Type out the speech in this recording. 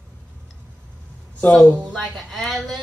So like an ad lib.